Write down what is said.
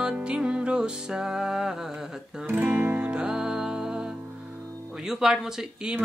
तिम्रो साथ नहुँदा। यो पार्टमा चाहिँ ईमा।